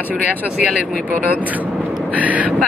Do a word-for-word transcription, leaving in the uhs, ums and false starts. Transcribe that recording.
La seguridad social es muy pronto.